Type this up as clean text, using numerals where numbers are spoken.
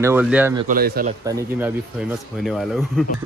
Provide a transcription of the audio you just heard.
मैंने बोल दिया मेरे को ऐसा लगता नहीं कि मैं अभी फेमस होने वाला हूँ।